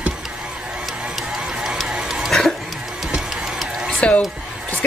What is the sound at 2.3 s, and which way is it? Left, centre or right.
Goat, centre.